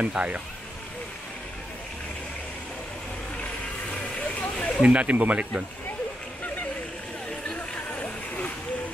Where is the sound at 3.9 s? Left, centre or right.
Left.